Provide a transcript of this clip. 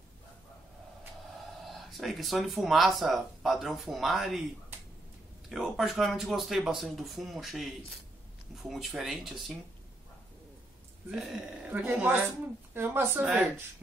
Isso aí, questão de fumaça, padrão Fumari. Eu particularmente gostei bastante do fumo, achei um fumo diferente assim. Pra quem gosta, né? É maçã verde.